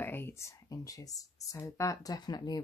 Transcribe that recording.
8 inches. So that definitely